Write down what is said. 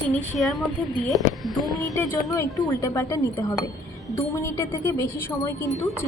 চিনি শিরার মধ্যে দিয়ে 2 মিনিটের জন্য একটু উল্টে পাল্টে নিতে হবে। 2 মিনিটের থেকে বেশি সময় কিন্তু।